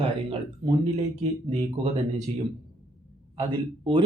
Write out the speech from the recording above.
കാര്യങ്ങൾ മുന്നിലേക്ക് നീക്കുക തന്നെ ചെയ്യും. അതിൽ ഒരു